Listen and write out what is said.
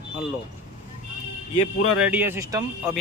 Unlock. ये पूरा ready है सिस्टम। अब।